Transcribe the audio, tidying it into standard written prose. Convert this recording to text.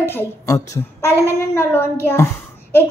उठाई। अच्छा। पहले मैंने नल ऑन किया, एक।